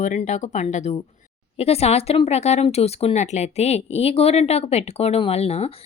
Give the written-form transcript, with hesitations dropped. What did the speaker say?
గోరింటాకు పండదు. ఇక శాస్త్రం ప్రకారం చూసుకున్నట్లయితే ఈ గోరింటాకు పెట్టుకోవడం వలన.